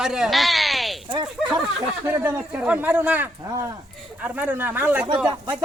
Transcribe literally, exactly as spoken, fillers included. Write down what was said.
আরে। একবার শেষ করে দেন একেবারে। মারো না। হ্যাঁ। আর মারো না, মার লাগতো। বাচ্চা।